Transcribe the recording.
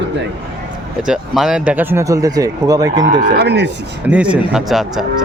আচ্ছা, মানে দেখাশোনা চলতেছে, খোকা ভাই কিনতেছে। আমি নিয়েছি। নিয়েছেন? আচ্ছা আচ্ছা আচ্ছা।